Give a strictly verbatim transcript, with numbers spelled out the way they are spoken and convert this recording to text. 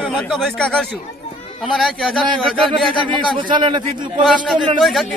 મતનો બહિષ્કાર કરશું. અમારે અહીંથી હજાર હજાર બે હજાર મકાન છે. શૌચાલય નથી, કોઈ વસ્તુ અમને કોઈ જાતની.